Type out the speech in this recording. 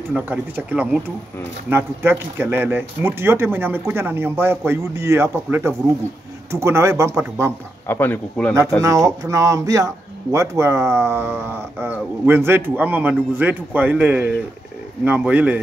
Tunakaribisha kila mtu na tutaki kelele. Mtu yote mwenye amekuja na nia mbaya kwa UDA hapa kuleta vurugu, tuko na wewe bumper to bumper. Hapa ni kukula na kazi tu. Tunawaambia watu wa wenzetu ama mandugu zetu kwa ile ng'ambo ile.